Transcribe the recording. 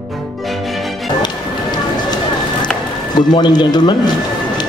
Good morning, gentlemen.